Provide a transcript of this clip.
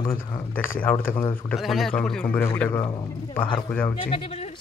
ଦେଖି ଆଉ ଗୋଟେ ଦେଖନ୍ତୁ, ଗୋଟେ କୁନି କୁମ୍ଭୀର ଗୋଟେ ବାହାରକୁ ଯାଉଛି।